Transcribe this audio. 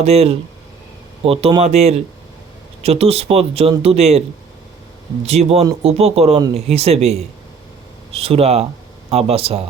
ও তোমাদের চতুষ্পদ জন্তুদের জীবন উপকরণ হিসেবে। সূরা আবাসা।